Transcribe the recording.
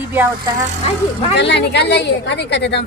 ब्याह होता है। निकलना निकल जाइए, का दिक्कत है?